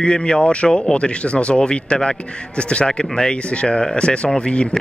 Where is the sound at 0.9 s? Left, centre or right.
Left.